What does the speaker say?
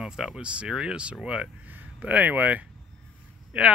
If that was serious or what. But anyway, yeah,